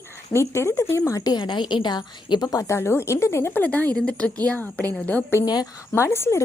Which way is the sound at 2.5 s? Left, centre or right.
Left.